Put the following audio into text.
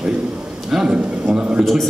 Oui. Ah, mais on a, le truc.